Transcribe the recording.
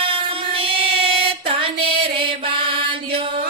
મેં તને રે બાંધ્યો.